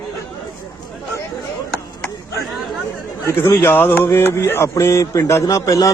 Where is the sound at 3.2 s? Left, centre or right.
Left.